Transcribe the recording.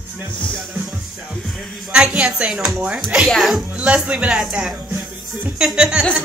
I can't say no more. Yeah. Let's leave it at that. Just.